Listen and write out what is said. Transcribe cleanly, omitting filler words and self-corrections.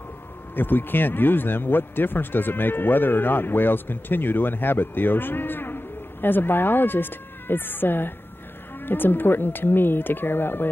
If we can't use them, what difference does it make whether or not whales continue to inhabit the oceans? As a biologist, it's important to me to care about whales.